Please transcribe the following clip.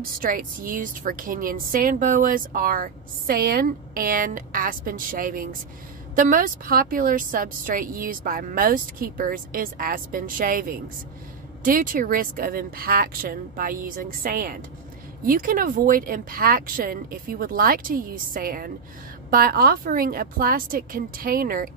Substrates used for Kenyan sand boas are sand and aspen shavings. The most popular substrate used by most keepers is aspen shavings, due to risk of impaction by using sand. You can avoid impaction if you would like to use sand by offering a plastic container.